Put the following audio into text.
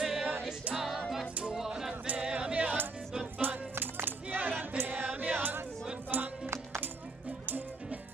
Wär ich Arbeitsmoor, dann wär mir Angst und Bang. Ja, dann wär mir Angst und Bang.